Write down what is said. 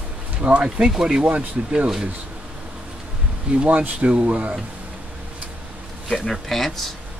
Well, I think what he wants to do is he wants to get in her pants.